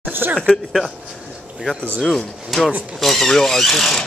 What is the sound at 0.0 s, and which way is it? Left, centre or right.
Speech, right.